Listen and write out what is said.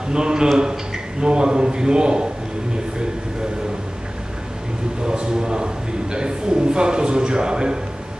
Non la continuò in effetti in tutta la sua vita, e fu un fatto sociale.